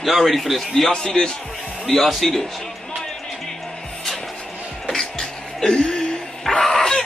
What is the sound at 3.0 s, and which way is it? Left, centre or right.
Music, centre.